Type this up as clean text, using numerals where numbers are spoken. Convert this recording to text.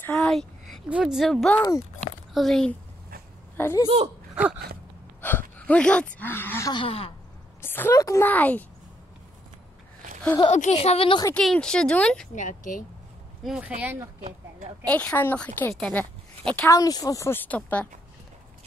Hi. Ik word zo bang. Alleen. Waar is... Oh my god. Schrok mij. Oké, gaan we nog een keertje doen? Ja, oké. Nu ga jij nog een keer tellen, oké? Ik ga nog een keer tellen. Ik hou niet van verstoppen.